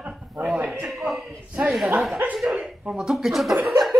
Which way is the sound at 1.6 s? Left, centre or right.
Right.